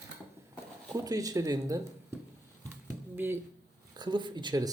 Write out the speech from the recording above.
Kutu içeriğinden bir kılıf içerisinde.